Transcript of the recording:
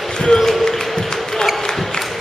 2, 1.